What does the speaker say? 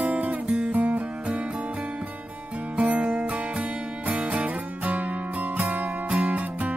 (no speech)